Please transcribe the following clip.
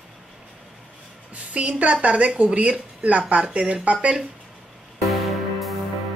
Sin tratar de cubrir la parte del papel.